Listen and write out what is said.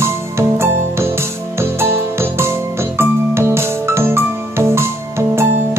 (no speech)